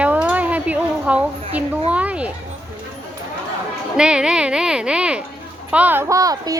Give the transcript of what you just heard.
เอ้ยให้พี่อุ้มเขากินด้วย แน่แน่แน่แน่พ่อพ่อปี